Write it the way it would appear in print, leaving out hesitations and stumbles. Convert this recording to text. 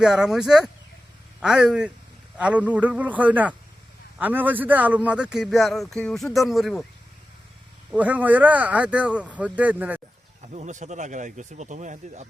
আরাম হয়েছে। আই আলু নুডের বলে কই না, আমি কইছি যে আলুর মাঝে কি বিয়ার কি ওষুধ দান করিব ও হ্যাঁ হইরা আইতে হইতে। আমি ওনার সাথে রাগারাগি করছি প্রথমে।